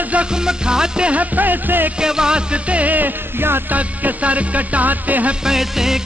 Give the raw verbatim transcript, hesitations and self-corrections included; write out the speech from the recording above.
जख्म खाते हैं पैसे के वास्ते, यहाँ तक के सर कटाते हैं पैसे।